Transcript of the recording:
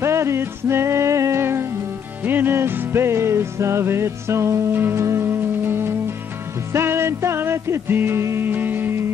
But it's there in a space of its own. The silent Anarchy.